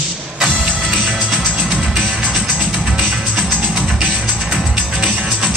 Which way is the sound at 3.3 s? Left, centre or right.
Centre.